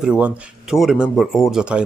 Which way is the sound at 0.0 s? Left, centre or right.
Centre.